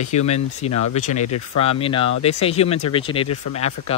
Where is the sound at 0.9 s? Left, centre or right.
Centre.